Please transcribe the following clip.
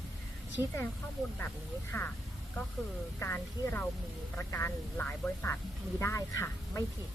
ชี้แจงข้อมูลแบบนี้ค่ะ ก็คือการที่เรามีประกันหลายบริษัทมีได้ค่ะ ไม่ผิด